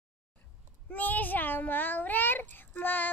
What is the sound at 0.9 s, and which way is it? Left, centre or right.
A child's voice, left.